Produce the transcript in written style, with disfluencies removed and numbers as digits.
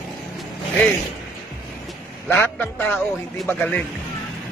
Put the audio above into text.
Hey, lahat ng tao hindi magaling.